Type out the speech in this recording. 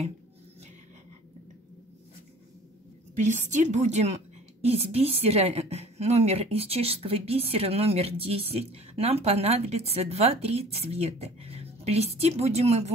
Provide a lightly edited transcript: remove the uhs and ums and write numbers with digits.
Плести будем из бисера из чешского бисера номер 10. Нам понадобится 2-3 цвета. Плести будем его.